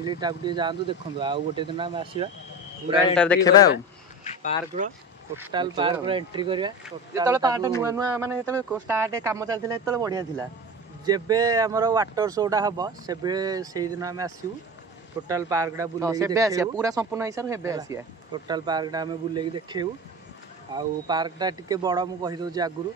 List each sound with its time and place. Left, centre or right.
0.0 s a man's voice: centre
3.2 s speech: centre
4.2 s a sound: centre
5.3 s a man's voice: centre